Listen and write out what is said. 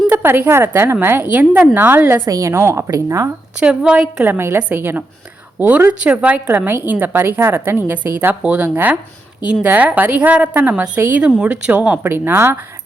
இந்த பரிகாரத்தை நம்ம எந்த நாளில் செய்யணும் அப்படின்னா செவ்வாய்க்கிழமையில் செய்யணும். ஒரு செவ்வாய்க்கிழமை இந்த பரிகாரத்தை நீங்கள் செய்தால் போதுங்க. இந்த பரிகாரத்தை நம்ம செய்து முடித்தோம் அப்படின்னா